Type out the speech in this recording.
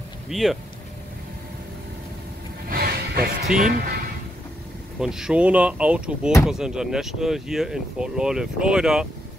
Wir, das Team von Schoner Auto Brokers International hier in Fort Lauderdale, Florida,